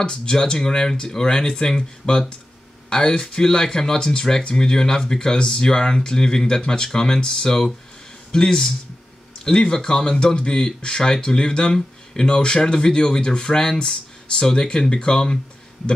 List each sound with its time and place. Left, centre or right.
0.0 s speech: centre